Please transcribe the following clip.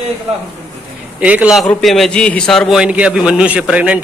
1 लाख रुपए में जी हिसार बोइन के अभिमन्यु से प्रेग्नेंट।